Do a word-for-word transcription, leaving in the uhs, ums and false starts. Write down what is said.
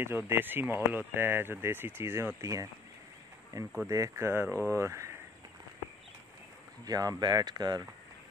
जो देसी माहौल होता है, जो देसी चीज़ें होती हैं, इनको देखकर और यहाँ बैठकर।